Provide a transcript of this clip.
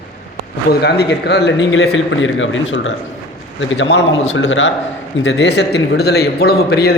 அப்போது காந்தி கேட்கிறார், இல்லை நீங்களே ஃபில் பண்ணிடுங்க அப்படின்னு சொல்கிறார். அதுக்கு ஜமால் முகமது சொல்லுகிறார், இந்த தேசத்தின் விடுதலை எவ்வளவு பெரியது.